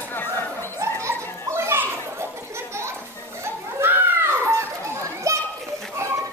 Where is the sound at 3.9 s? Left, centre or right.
Right.